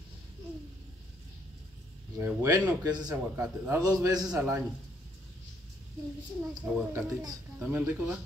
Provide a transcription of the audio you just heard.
Re bueno que es ese aguacate. Da dos veces al año. Aguacatitos. También rico, ¿verdad?